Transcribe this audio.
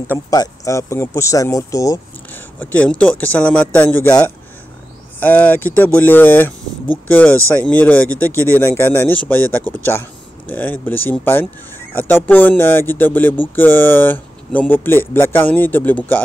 Tempat pengepusan motor. Okey, untuk keselamatan juga, kita boleh buka side mirror kita kiri dan kanan ni supaya takut pecah. Ya, boleh simpan, ataupun kita boleh buka nombor plate belakang ni, kita boleh buka.